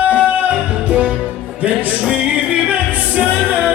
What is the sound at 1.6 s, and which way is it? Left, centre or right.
Music, right.